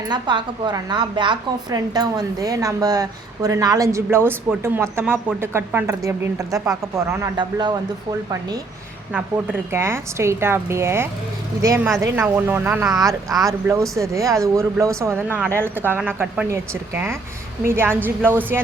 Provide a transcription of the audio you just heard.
என்ன பார்க்க போகிறோன்னா, பேக்கும் ஃப்ரண்ட்டும் வந்து நம்ம ஒரு 4-5 ப்ளவுஸ் போட்டு மொத்தமாக போட்டு கட் பண்ணுறது எப்படின்றத பார்க்க போகிறோம். நான் டபுளாக வந்து ஃபோல்ட் பண்ணி நான் போட்டிருக்கேன் ஸ்ட்ரெயிட்டாக அப்படியே. இதே மாதிரி நான் ஒன்று ஒன்றா நான் ஆறு ப்ளவுஸ் அது ஒரு ப்ளவுஸை வந்து நான் அடையாளத்துக்காக நான் கட் பண்ணி வச்சுருக்கேன். மீதி 5 ப்ளவுஸையும்.